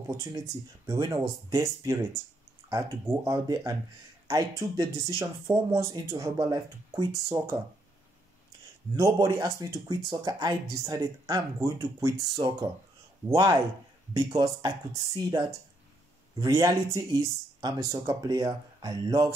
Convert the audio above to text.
Opportunity. But when I was desperate, I had to go out there, and I took the decision 4 months into Herbalife to quit soccer. Nobody asked me to quit soccer. I decided I'm going to quit soccer. Why? Because I could see that reality is I'm a soccer player. I love